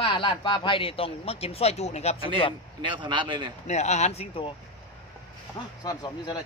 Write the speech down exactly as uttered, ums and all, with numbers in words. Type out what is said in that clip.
มาร้านปลาไผ่นี่ต้องมากินซอยจุนี่ครับ อันนี้ สุดยอด แนวถนัดเลยเนี่ย เนี่ยอาหารสิงโตฮะซ่อนสอมอยู่ซะละ